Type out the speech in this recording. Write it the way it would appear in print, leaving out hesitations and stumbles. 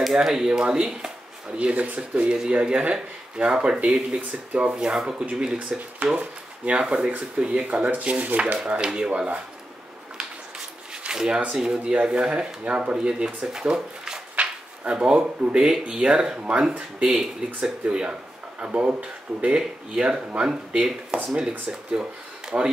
गया है ये वाली, और ये देख सकते हो ये दिया गया है। यहाँ पर डेट लिख सकते हो आप, यहाँ पर कुछ भी लिख सकते हो। यहाँ पर देख सकते हो ये कलर चेंज हो जाता है ये वाला, और यहाँ से यूँ दिया गया है। यहाँ पर ये देख सकते हो about today year month day लिख सकते हो, यहाँ about today year month date इसमें लिख सकते हो। और।